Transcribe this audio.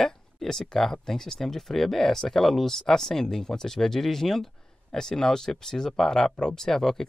E esse carro tem sistema de freio ABS. Aquela luz acender enquanto você estiver dirigindo é sinal de que você precisa parar para observar o que